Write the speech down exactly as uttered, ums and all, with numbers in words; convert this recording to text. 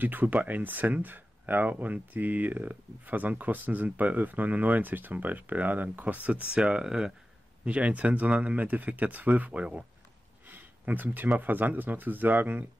Tool bei einem Cent, ja, und die äh, Versandkosten sind bei elf neunundneunzig zum Beispiel, ja, dann kostet es ja äh, nicht ein Cent, sondern im Endeffekt ja zwölf Euro. Und zum Thema Versand ist noch zu sagen,